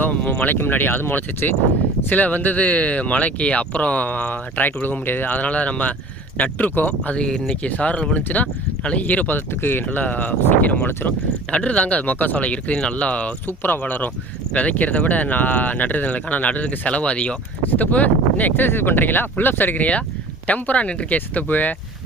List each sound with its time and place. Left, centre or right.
0.0 s a sound: left
0.5 s speech: left; by 7.4 s centre
7.4 s speech: left